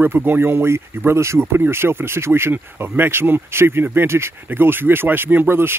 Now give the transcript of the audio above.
Red Put going your own way, you brothers who are putting yourself in a situation of maximum safety and advantage. That goes for you SYSBM brothers.